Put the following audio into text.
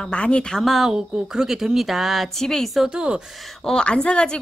많이 담아오고 그러게 됩니다. 집에 있어도 안 사가지고.